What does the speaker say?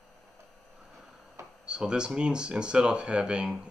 So this means instead of having